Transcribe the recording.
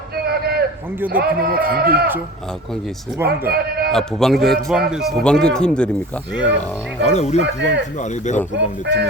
황교안 대표님과 관계 있죠? 아, 관계 있어요. 부방대. 아, 부방대. 부방대. 부방대 팀들입니까? 예. 아니, 우리는 부방팀이 아니고 내가 부방대 팀.